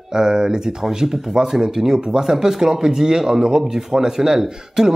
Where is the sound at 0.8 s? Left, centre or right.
Centre.